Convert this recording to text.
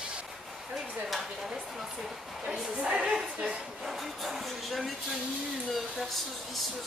Ah oui, vous avez enlevé la veste, non, c'est Oui, c'est ça. Pas du tout, j'ai jamais tenu une perceuse visseuse.